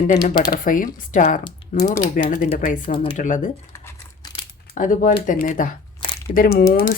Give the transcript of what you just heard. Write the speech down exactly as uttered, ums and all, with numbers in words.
ഇതിന്റെ തന്നെ ബട്ടർഫ്ലൈയും സ്റ്റാറും നൂറ് രൂപയാണ് ഇതിന്റെ പ്രൈസ് വന്നിട്ടുള്ളത്. അതുപോലെ തന്നെ ഇതാ, ഇതൊരു മൂന്ന്.